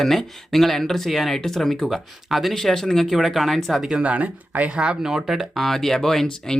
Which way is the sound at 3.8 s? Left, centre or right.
Right.